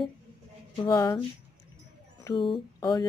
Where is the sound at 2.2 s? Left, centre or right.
Centre.